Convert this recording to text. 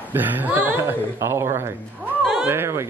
All right. There we go.